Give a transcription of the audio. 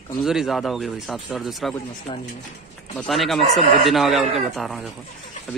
कमज़ोरी ज़्यादा हो गई वो हिसाब से, और दूसरा कुछ मसला नहीं है। बताने का मकसद बहुत दिन हो गया बोल के बता रहा हूँ। देखो। अभी।